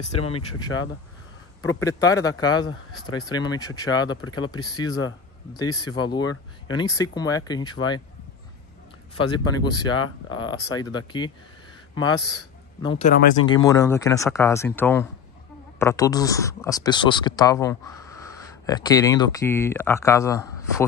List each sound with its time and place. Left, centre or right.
0.2 s speech: centre
1.8 s speech: centre
9.1 s speech: centre
13.5 s speech: centre